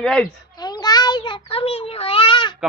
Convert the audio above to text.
Guys. Guys, come in.